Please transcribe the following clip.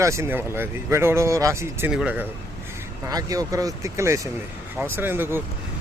రాసిందే మళ్ళీ, అది ఎవడెవడో రాసి ఇచ్చింది కూడా కాదు. నాకే ఒకరోజు తిక్కలేసింది, అవసరం ఎందుకు.